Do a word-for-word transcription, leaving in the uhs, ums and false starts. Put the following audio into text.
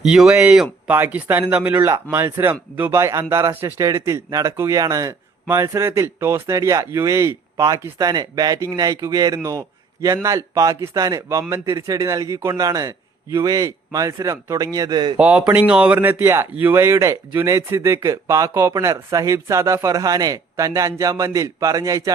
U A ഇയും പാകിസ്ഥാനും തമ്മിലുള്ള മത്സരം ദുബായ് അന്താരാഷ്ട്ര സ്റ്റേഡിയത്തിൽ നടക്കുകയാണ്. മത്സരത്തിൽ ടോസ് നേടിയ U A E പാകിസ്ഥാനെ ബാറ്റിംഗിന് അയക്കുകയായിരുന്നു. എന്നാൽ പാകിസ്ഥാന് വമ്പൻ തിരിച്ചടി നൽകിക്കൊണ്ടാണ് U A E മത്സരം തുടങ്ങിയത്. ഓപ്പണിംഗ് ഓവറിനെത്തിയ യു എ ഇയുടെ ജുനൈദ് സിദ്ദിഖ് പാക് ഓപ്പണർ സഹിബ് സാദ ഫർഹാനെ തന്റെ അഞ്ചാം പന്തിൽ പറഞ്ഞയച്ച.